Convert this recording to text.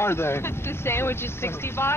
Are they? The sandwich is 60 baht.